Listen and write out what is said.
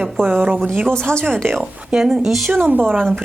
예뻐요, 여러분. 이거 사셔야 돼요. 얘는 이슈 넘버라는